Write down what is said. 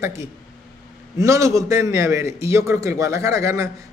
Aquí. No los volteen ni a ver. Y yo creo que el Guadalajara gana.